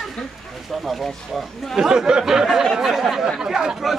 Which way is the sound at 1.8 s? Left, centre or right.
Centre.